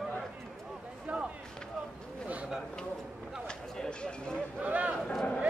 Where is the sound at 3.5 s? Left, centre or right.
Centre.